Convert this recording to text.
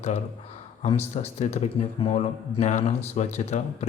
హంస స్థితప్రజ్ఞకు మూలం జ్ఞానం, స్వచ్ఛత.